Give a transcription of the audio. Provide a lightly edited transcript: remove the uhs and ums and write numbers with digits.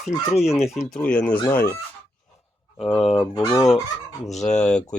Фільтрує, не фільтрує, не знаю. Було вже якось.